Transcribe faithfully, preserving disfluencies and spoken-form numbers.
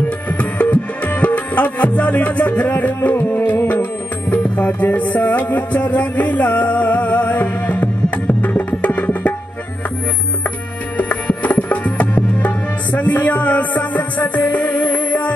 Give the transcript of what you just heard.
अफजल चधरड़ नूं ख्वाजे साहब चरंग लाए। संगियां संग छड़े।